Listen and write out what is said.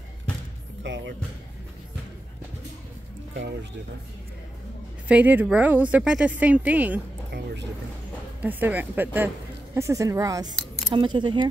The collar. Collar's different. Faded Rose. They're about the same thing. Collar's different. That's different, but this is in Ross. How much is it here?